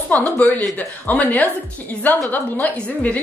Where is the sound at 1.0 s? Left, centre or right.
Left.